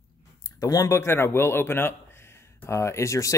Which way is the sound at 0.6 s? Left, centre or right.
Left.